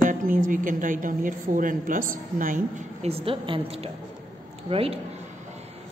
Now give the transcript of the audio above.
That means we can write down here 4n plus 9 is the nth term, right?